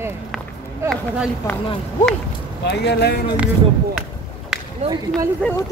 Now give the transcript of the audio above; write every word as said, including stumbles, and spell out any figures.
Eh, afadhali per month. Wui. Kwa hiyo line hiyo ndio poa. Na ukimaliza yote.